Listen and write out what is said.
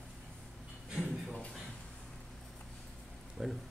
Bueno.